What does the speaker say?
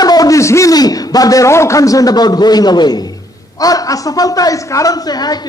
About this healing, but they're all concerned about going away. और असफलता इस कारण से है कि।